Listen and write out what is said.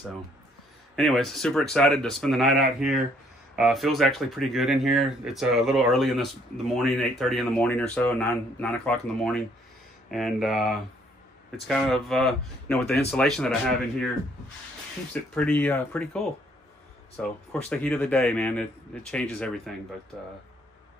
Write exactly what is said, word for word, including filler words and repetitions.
So anyways, super excited to spend the night out here. Uh, feels actually pretty good in here. It's a little early in this the morning, eight thirty in the morning or so, nine, nine o'clock in the morning. And uh, it's kind of, uh, you know, with the insulation that I have in here, keeps it pretty, uh, pretty cool. So, of course, the heat of the day, man, it, it changes everything. But uh,